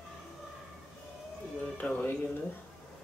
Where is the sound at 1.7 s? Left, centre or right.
Left.